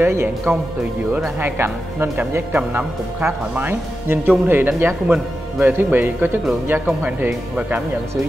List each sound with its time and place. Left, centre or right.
0.0 s speech: right
1.4 s speech: right
5.0 s speech: right
5.7 s speech: right